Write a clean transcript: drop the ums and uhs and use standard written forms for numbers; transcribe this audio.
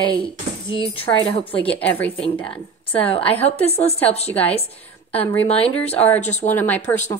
You try to hopefully get everything done. So I hope this list helps you guys. Reminders are just one of my personal